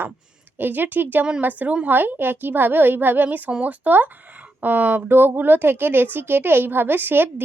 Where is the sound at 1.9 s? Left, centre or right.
Right.